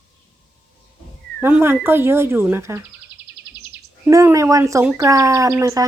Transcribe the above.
น้ำวังก็เยอะอยู่นะคะ เนื่องในวันสงกรานต์นะคะ